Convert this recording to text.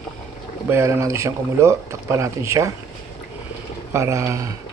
Pabayaan natin siyang kumulo. Takpan natin siya para